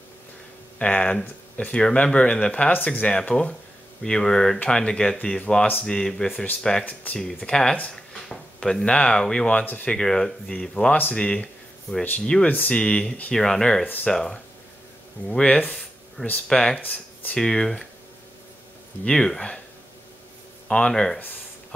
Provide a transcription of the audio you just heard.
And if you remember in the past example, we were trying to get the velocity with respect to the cat, but now we want to figure out the velocity which you would see here on Earth. So, with respect to you on Earth.